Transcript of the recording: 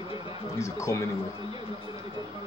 He's a cum anyway.